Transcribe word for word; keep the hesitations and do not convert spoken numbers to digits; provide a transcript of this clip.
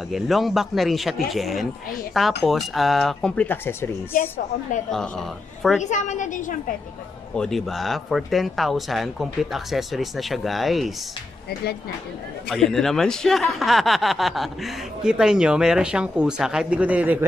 Again, long back na rin siya, Tijen. Ay, yes. Tapos, ah, complete accessories. Yes po, kompleto na siya. Oo. For May kasama na din siyang petticoat. O, di ba? For ten thousand, complete accessories na siya, guys. Ladlad natin ulit. Ayan na naman siya. Kita nyo, meron siyang pusa. Kahit di ko nire-request.